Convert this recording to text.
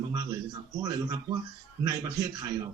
มากๆเลยนะครับ เพราะอะไรรู้ครับเพราะว่าในประเทศไทยเรา